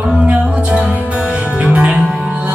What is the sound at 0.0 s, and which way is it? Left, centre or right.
Music, centre.